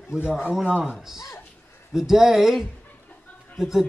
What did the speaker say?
With our own eyes. The day that the